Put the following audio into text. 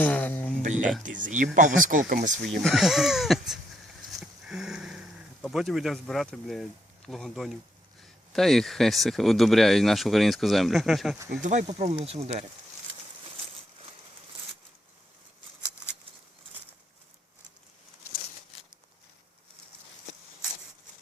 Блять, ти заїбав осколками своїми. А потім йдемо збирати, блядь, лугандонів. Та їх хай удобряють нашу українську землю. Ну давай попробуємо на цьому дереві.